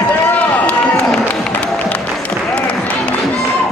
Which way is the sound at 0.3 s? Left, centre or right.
Centre.